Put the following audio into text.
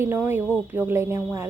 એવો ઉપયોગ લઈને હું આવી.